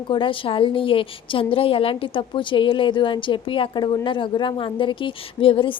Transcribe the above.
కూడా శాలినియే. చంద్ర ఎలాంటి తప్పు చేయలేదు అని చెప్పి అక్కడ ఉన్న రఘురామ్ అందరికీ వివరిస్తాడు.